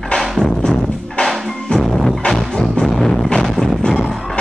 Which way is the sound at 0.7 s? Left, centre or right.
Centre.